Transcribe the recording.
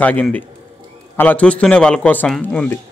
సాగింది. అలా చూస్తూనే వాళ్ళ కోసం ఉంది.